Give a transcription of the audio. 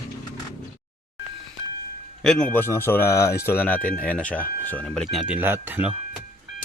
Ayun mga boss, no? So na-install na natin. Ayan na siya. So nabalik natin lahat, no?